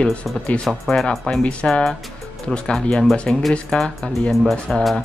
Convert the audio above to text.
Seperti software apa yang bisa, terus keahlian bahasa Inggris kah, keahlian bahasa